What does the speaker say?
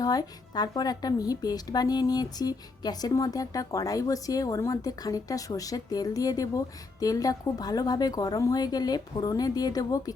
হয়। তারপর একটা মিহি পেস্ট বানিয়ে নিয়েছি। গ্যাসের মধ্যে একটা কড়াই বসিয়ে ওর মধ্যে খানিকটা সর্ষের তেল দিয়ে দেব। তেলটা খুব ভালোভাবে গরম হয়ে গেলে ফোড়নে দিয়ে দেবো।